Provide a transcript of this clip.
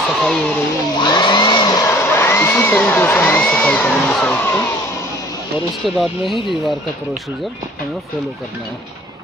सफाई हो रही है इंजीनियर, इसी तरीके से हमें सफाई करनी है साइड को और उसके बाद में ही दीवार का प्रोसीजर हमें फॉलो करना है।